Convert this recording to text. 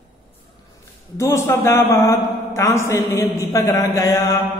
2 सप्ताह बाद तानसेन ने दीपक राग गाया।